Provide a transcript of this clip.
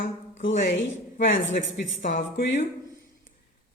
Клей, пензлик з підставкою.